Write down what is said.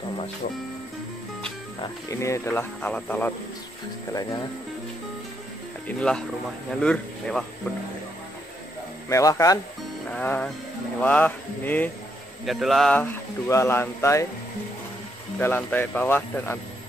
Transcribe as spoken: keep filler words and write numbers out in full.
Kita masuk. Nah, ini adalah alat-alat segalanya. Dan inilah rumahnya, lur, mewah bener. Mewah kan? Nah, mewah. Ini, ini adalah dua lantai, ada lantai bawah dan.